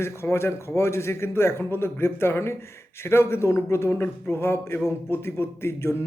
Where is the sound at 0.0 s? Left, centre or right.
Left.